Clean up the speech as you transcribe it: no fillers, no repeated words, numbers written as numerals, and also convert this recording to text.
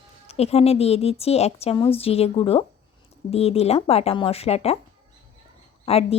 এখানে দিয়ে দিচ্ছি 1 চামচ জিরে গুঁড়ো, দিয়ে দিলাম বাটা মশলাটা। আর দিয়ে